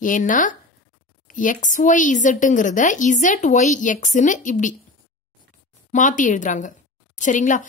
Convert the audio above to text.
ஏன்னா X Y இசட்டுங்கிறத Z Y எக்ஸ்ன்னு இப்படி மாத்தி எழுதுறாங்க. சரிங்களா?